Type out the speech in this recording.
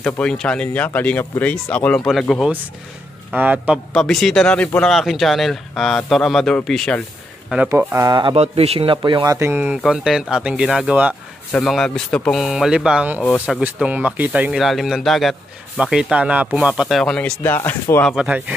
Ito po yung channel niya, Kalingap Grace. Ako lang po nag-host. At pabisita na rin po ng aking channel, Tor Amador Official. Ano po, about fishing na po yung ating content, ating ginagawa sa mga gusto pong malibang o sa gustong makita yung ilalim ng dagat, makita na pumapatay ako ng isda, pumapatay.